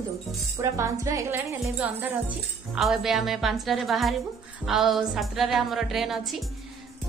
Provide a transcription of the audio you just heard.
ପୁରା 5ଟା ହେଇଗଲାଣି, ହେଲେ ବି ଅନ୍ଧାର ଅଛି। ଆଉ ଏବେ ଆମେ 5ଟାରେ ବାହାରିବୁ ଆଉ 7ଟାରେ ଆମର ଟ୍ରେନ୍ ଅଛି।